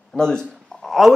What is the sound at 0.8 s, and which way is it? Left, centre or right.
Speech, centre.